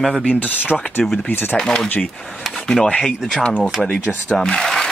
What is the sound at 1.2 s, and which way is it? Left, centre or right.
Speech, left.